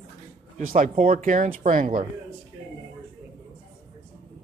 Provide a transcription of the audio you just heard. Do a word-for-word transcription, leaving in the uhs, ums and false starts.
Just like poor Karen Sprangler.